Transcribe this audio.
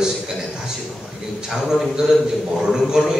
그랬으니까 다시 봐봐. 이게 장로님들은 이제 모르는 걸로.